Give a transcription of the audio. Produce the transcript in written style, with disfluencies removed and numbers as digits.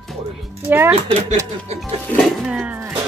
Yeah.